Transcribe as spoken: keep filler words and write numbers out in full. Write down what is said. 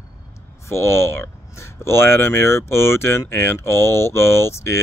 Four. Vladimir Putin and all those.